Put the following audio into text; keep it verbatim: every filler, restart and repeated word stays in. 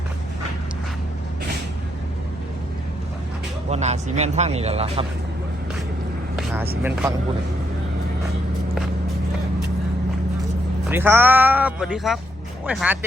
ว่านาซีเมนทางนี้แล้วล่ะครับ นาซีเมนฟังพุ่น สวัสดีครับสวัสดีครับโอ้ยหาเ